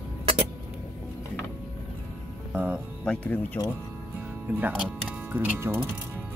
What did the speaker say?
វាយគ្រឿងវាចូលខ្ញុំដាក់គ្រឿងចូល។